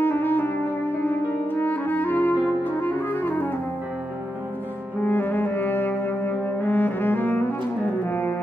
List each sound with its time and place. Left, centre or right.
0.0 s clarinet: left
2.6 s music: left
5.0 s music: left